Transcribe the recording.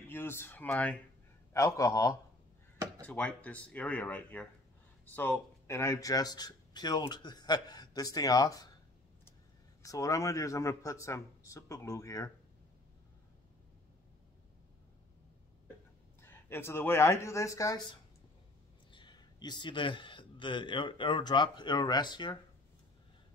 Use my alcohol to wipe this area right here. So, and I've just peeled this thing off. So what I'm going to do is I'm going to put some super glue here. And so the way I do this, guys, you see the aero drop, aero rest here?